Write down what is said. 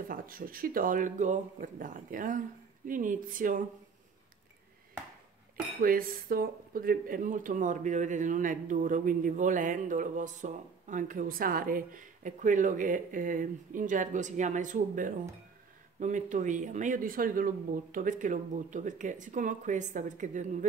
Faccio, ci tolgo, guardate, l'inizio, e questo potrebbe, è molto morbido, vedete, non è duro, quindi volendo lo posso anche usare, è quello che in gergo si chiama esubero, lo metto via, ma io di solito lo butto. Perché lo butto? Perché siccome ho questa, perché non